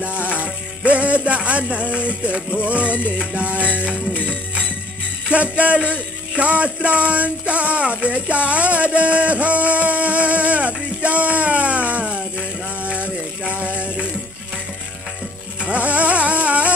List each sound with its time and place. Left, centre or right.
0.0 s music: right
4.1 s music: left
5.3 s speech: right
8.5 s music: right
13.4 s a sound: right
15.6 s music: right